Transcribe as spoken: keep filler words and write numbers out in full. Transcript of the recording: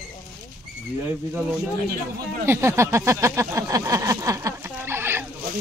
V I P का loan.